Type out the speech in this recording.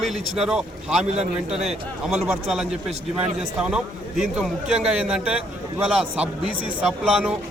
హామీలు ఇచ్చినారో హామీలను వెంటనే అమలు పరచాలని చెప్పేసి డిమాండ్ చేస్తా ఉన్నాం. దీంతో ముఖ్యంగా ఏంటంటే ఇవాళ BC sub plan.